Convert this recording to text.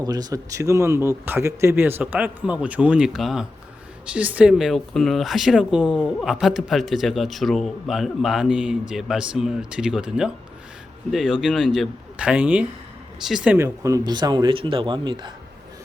그래서 지금은 뭐 가격 대비해서 깔끔하고 좋으니까 시스템 에어컨을 하시라고 아파트 팔 때 제가 주로 많이 이제 말씀을 드리거든요. 근데 여기는 이제 다행히 시스템 에어컨은 무상으로 해준다고 합니다.